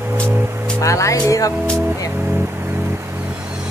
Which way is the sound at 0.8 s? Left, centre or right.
Left.